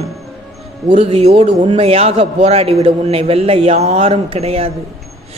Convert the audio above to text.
உறுதியோடு உண்மையாக போராடிவிடு. உன்னை வெல்ல யாரும் கிடையாது.